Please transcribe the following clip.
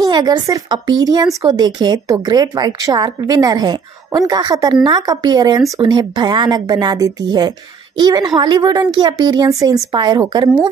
अगर सिर्फ अपीयरेंस को देखें तो great white shark winner है। उनका खतरनाक अपीयरेंस उन्हें भयानक बना देती है। इवन हॉलीवुड उनकी अपीयरेंस से इंस्पायर होकर।